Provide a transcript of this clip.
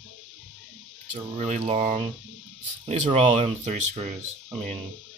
It's a really long. These are all M3 screws. I mean,